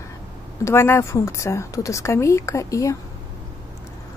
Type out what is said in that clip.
Двойная функция. Тут и скамейка, и